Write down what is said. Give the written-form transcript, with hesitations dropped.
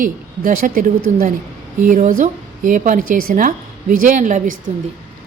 దశ తిరుగుతుందని. ఈరోజు ఏ పని చేసినా విజయం లభిస్తుంది.